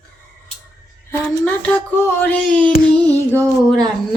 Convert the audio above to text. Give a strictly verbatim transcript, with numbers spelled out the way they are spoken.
রান্নাটা করে নি গো, রান্না।